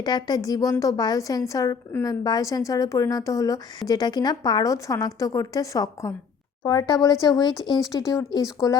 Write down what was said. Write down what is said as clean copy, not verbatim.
এটা একটা জীবন্ত বায়োসেন্সরে পরিণত হলো, যেটা কিনা পারদ শনাক্ত করতে সক্ষম। পরেরটা বলেছে, which institute is